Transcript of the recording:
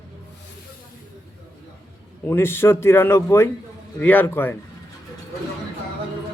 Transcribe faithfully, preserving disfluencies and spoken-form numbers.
উনিশশো তিরানব্বই rare coin.